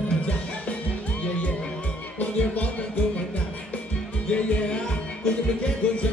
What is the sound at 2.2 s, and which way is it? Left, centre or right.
Music, left.